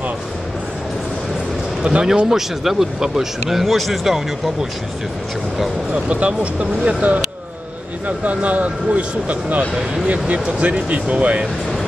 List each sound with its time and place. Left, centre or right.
1.8 s a man's voice: right
2.2 s speech: centre
6.0 s speech: right
8.2 s speech: right